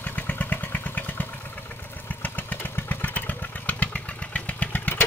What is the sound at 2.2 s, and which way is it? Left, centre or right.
Motorcycle, left.